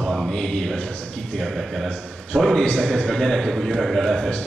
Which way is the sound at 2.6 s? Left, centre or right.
Left.